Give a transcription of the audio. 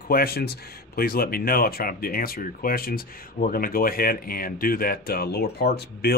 Questions, please let me know. I'll try to answer your questions. We're going to go ahead and do that lower parts build.